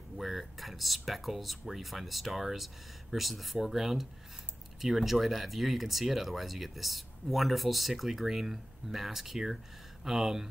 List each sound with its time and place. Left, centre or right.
0.2 s speech: centre